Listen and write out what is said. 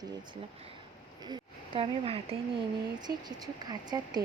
দিয়েছিলাম। তো আমি ভাতে নিয়ে নিয়েছি কিছু কাঁচা তেল।